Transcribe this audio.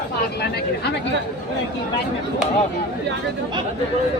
পাগলা নাকি? আমরা কি?